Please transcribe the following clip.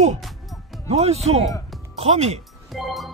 お、ナイスオン。神。